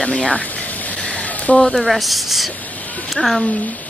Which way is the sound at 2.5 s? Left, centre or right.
Left.